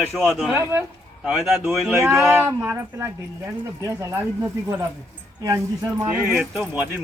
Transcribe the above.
કશો વાંધો નહીં. બરાબર. તમે ત્યાં દોઈને લઈ જાઓ. મારા પેલા ઢીલિયાની તો ભેંસ હલાવી જ નથી ગોડા. એ અંજીસર મારે. એ તો મોદી.